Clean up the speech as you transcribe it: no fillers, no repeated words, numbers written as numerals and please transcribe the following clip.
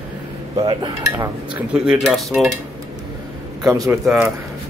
But it's completely adjustable. Comes with